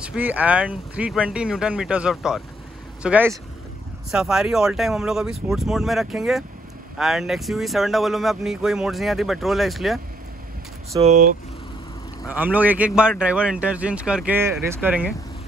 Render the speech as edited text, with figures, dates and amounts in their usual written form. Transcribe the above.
HP and 320 Newton meters of torque. So guys, Safari all time हम लोग अभी sports mode में रखेंगे एंड XUV 700 में अपनी कोई मोड्स नहीं आती, पेट्रोल है इसलिए। सो हम लोग एक एक बार ड्राइवर इंटरचेंज करके रेस करेंगे।